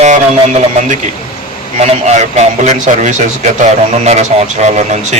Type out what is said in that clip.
200 మందికి మనం ఆ యొక్క అంబులెన్స్ సర్వీసెస్ గత 2.5 సంవత్సరాల నుంచి.